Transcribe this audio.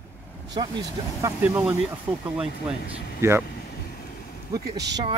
So that means it's got a 30mm focal length lens. Yep. Look at the size.